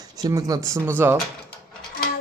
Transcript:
Şimdi mıknatısımızı al.